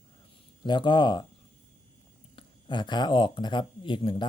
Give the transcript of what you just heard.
แล้วก็ ขาออกนะครับอีกหนึ่งด้